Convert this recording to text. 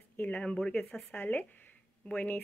Y la hamburguesa sale buenísima.